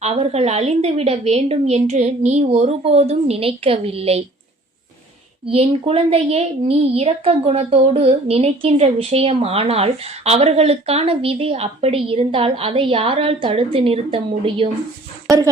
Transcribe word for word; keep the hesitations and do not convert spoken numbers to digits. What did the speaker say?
அவர்கள் அழிந்துவிட வேண்டும் என்று நீ ஒருபோதும் நினைக்கவில்லை. என் குழந்தையே, நீ இரக்க குணத்தோடு நினைக்கின்ற விஷயம். ஆனால் அவர்களுக்கான விதி அப்படி இருந்தால் அதை யாரால் தடுத்து நிறுத்த முடியும்? அவர்கள்.